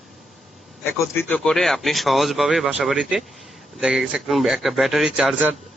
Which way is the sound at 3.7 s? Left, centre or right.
Centre.